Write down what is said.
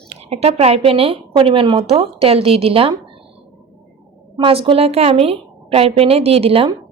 একটা ফ্রাই প্যানে পরিমাণ মতো তেল দিয়ে দিলাম। মাছগুলোকে আমি ফ্রাই প্যানে দিয়ে দিলাম।